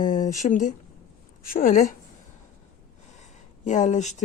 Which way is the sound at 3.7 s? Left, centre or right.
Left.